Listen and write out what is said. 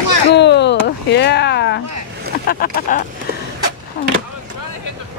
Cool. Yeah.